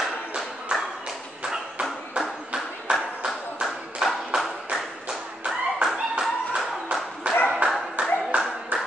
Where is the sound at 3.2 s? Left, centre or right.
Centre.